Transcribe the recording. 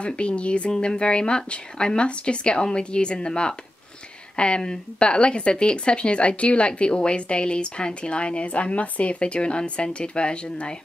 Haven't been using them very much. I must just get on with using them up. But like I said, the exception is I do like the Always Daily's Pantyliners. I must see if they do an unscented version though.